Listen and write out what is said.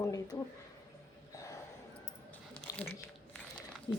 ನೋಡಿ. ಈ.